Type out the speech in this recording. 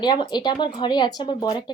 এটা আমার ঘরে আছে, আমার বর একটা।